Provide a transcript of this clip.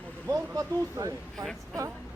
Won patusy! Państwa.